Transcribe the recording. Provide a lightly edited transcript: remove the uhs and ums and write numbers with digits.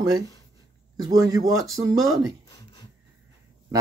Me is when you want some money.